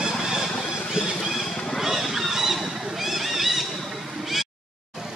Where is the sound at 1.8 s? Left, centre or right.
Centre.